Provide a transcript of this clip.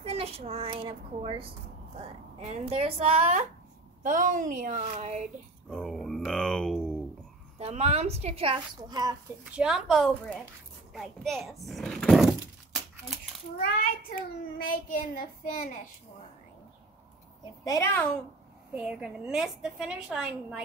Finish line, of course. And there's a boneyard. Oh no. The monster trucks will have to jump over it like this and try to make it in the finish line. If they don't, they are going to miss the finish line.